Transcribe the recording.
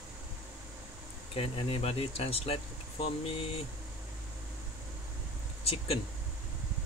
Can anybody translate it for me? Chicken.